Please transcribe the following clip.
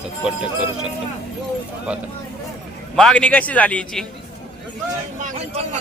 Contact करू शकता. पाहता. मागणी कशी झाली हिची?